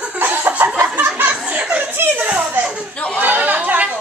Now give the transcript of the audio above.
There's a T in the middle of it. No, O.